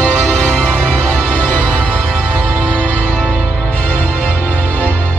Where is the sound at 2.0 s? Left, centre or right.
Centre.